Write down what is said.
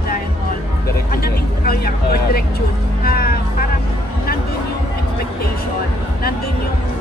And all. Direk Ang dating, oh yeah, or Direk Jun, parang nandun yung expectation, nandun yung